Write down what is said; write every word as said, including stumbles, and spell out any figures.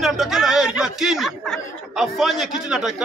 Namtakia la heri, lakini afanye kitu nataka.